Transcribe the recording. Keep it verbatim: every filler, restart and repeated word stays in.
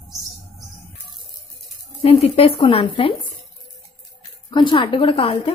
నేను తిప్పేసుకున్నాను ఫ్రెండ్స్. కొంచెం అటు కూడా కాలితే.